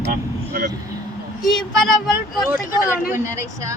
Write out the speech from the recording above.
ഈ ഇപ്പൊ നമ്മൾ പുറത്തേക്ക് പോവാണ്.